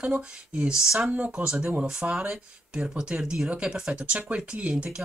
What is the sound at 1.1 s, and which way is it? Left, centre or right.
Speech, right.